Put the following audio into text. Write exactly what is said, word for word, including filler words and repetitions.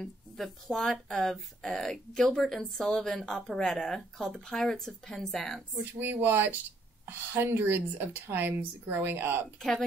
The plot of a Gilbert and Sullivan operetta called The Pirates of Penzance. Which we watched hundreds of times growing up. Kevin